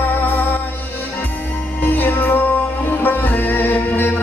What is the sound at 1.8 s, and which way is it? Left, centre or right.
Music, left.